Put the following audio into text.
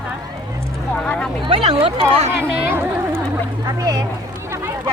ไว้หลังรถค่ะ พี่เอ๋